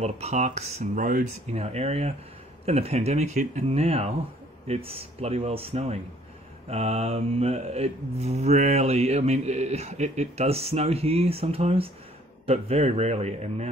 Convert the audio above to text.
A lot of parks and roads in our area. Then the pandemic hit, and now it's bloody well snowing. It rarely, I mean, it does snow here sometimes, but very rarely. And now